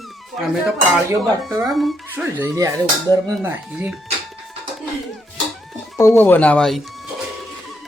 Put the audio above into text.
અમે તો કાળિયો ભાગતો હતા ને. શું જઈ લે, અરે ઉદર નાખી છે, પૌવા બનાવાય.